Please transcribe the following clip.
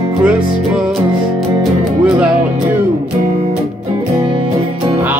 Christmas without you.